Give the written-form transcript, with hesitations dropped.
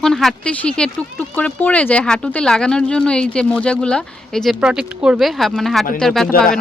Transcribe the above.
যখন হাঁটতে শিখে টুকটুক করে পড়ে যায়, হাঁটুতে লাগানোর জন্য এই যে মোজাগুলা, এই যে প্রটেক্ট করবে, মানে হাঁটুতে আর ব্যথা পাবে না।